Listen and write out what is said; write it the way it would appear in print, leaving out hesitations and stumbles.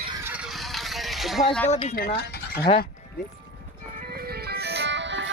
Voice গেলা this না? হ্যাঁ।